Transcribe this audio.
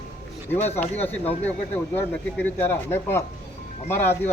દિવસ આદિવાસી 9મી ઓગસ્ટે ઉજવવાનું નક્કી કર્યું, ત્યારે અમે પણ અમારા આદિવાસી.